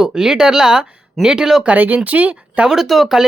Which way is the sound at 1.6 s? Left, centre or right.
Right.